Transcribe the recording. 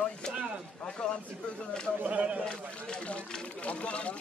Encore un petit peu, Jonathan. Encore un.